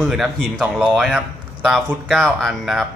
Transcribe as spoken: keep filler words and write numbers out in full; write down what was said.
หมื่นนะครับหินสองร้อยนะครับ star fruit เก้าอันนะครับ